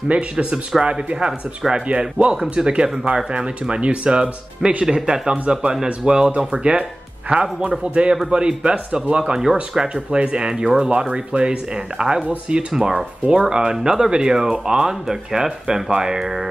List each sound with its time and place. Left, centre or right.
0.1 s speech: right
9.3 s speech: centre